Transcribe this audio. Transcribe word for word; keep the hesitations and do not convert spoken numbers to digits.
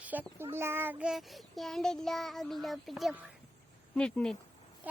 लाग लागलं. नीट नीट.